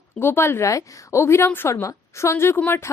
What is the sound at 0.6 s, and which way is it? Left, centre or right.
Speech, left.